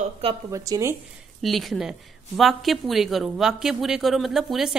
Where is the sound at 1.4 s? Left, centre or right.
Centre.